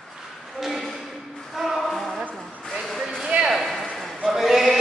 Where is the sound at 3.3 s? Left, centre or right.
Right.